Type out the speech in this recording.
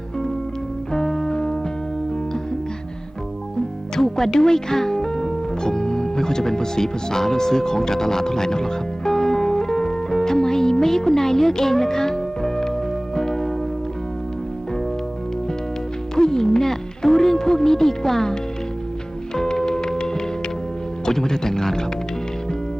ถูกกว่าด้วยค่ะ ผมไม่ค่อยจะเป็นภาษีภาษาเรื่องซื้อของจากตลาดเท่าไหร่นักหรอกครับ ทำไมไม่ให้คุณนายเลือกเองล่ะคะ ผู้หญิงน่ะรู้เรื่องพวกนี้ดีกว่า ผมยังไม่ได้แต่งงานครับ